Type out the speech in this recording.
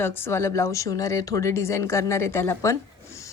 टक्सवाला blouse शिवणार आहे, थोडे design करणार आहे त्याला पण.